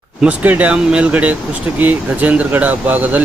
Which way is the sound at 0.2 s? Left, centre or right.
Centre.